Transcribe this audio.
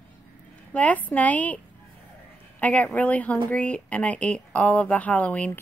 Last night, I got really hungry and I ate all of the Halloween